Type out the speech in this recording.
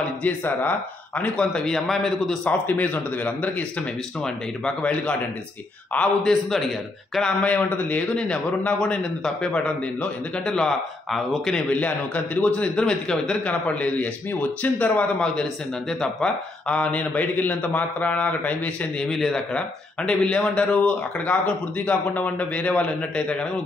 ఇది చేశారా అని కొంత ఈ అమ్మాయి మీద కొద్దిగా సాఫ్ట్ ఇమేజ్ ఉంటుంది, వీళ్ళందరికీ ఇష్టమే విష్ణు అంటే, ఇటు పక్క వైల్డ్ కార్డ్ ఎంట్రీస్కి ఆ ఉద్దేశంతో అడిగారు. కానీ ఆ అమ్మాయి ఏమంటది, లేదు నేను ఎవరున్నా కూడా నేను ఎందుకు తప్పే పడ్డాను దీనిలో, ఎందుకంటే ఓకే నేను వెళ్ళాను కానీ తిరిగి వచ్చిన ఇద్దరు వెతికాము, ఇద్దరు కనపడలేదు, యష్మి వచ్చిన తర్వాత మాకు తెలిసింది అంతే తప్ప నేను బయటికి వెళ్ళినంత మాత్రాన అక్కడ టైం వేస్ట్ అయింది ఏమీ లేదు అక్కడ. అంటే వీళ్ళు ఏమంటారు, అక్కడ కాకుండా పృథ్వీ కాకుండా ఉండే వేరే వాళ్ళు ఉన్నట్టయితే కనుక.